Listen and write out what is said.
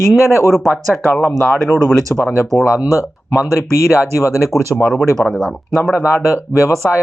ഇങ്ങനെ ഒരു പച്ചക്കള്ളം നാടിനോട് വിളിച്ചു പറഞ്ഞപ്പോൾ അന്ന് മന്ത്രി പി രാജീവ് അതിനെക്കുറിച്ച് മറുപടി പറഞ്ഞതാണ്. നമ്മുടെ നാട് വ്യവസായ